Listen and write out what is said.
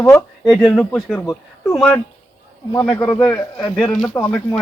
এই ড্রেন পরিষ্কার করবো। তোমার মনে করো যে ড্রেনে তো অনেক।